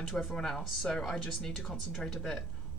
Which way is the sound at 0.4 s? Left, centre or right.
Centre.